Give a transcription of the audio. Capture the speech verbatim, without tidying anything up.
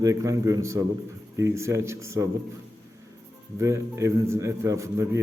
Ekran görüntüsü alıp, bilgisayar çıktısı alıp ve evinizin etrafında bir